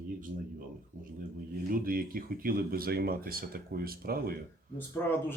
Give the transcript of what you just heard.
Знайомих, можливо, є люди, які хотіли би займатися такою справою. Ну, справа дуже.